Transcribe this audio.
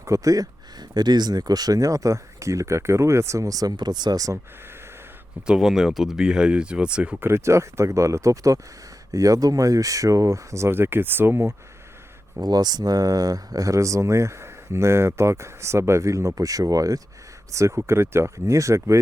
Коти, різні кошенята, кілька керує цим усім процесом. Тобто вони отут бігають в оцих укриттях і так далі. Тобто, я думаю, що завдяки цьому, власне, гризуни не так себе вільно почувають в цих укриттях, ніж якби.